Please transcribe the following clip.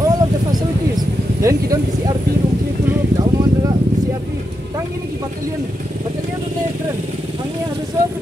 All of the facilities. Then kita di CRP rumpi pulu down on the CRP. Tang ini ki battalion ne keren. Hangi reserve.